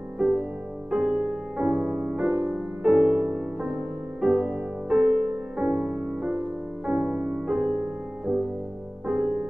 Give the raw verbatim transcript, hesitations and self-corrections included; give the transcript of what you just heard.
(no speech)